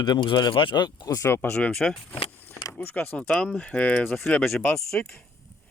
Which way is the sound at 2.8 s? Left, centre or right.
Left.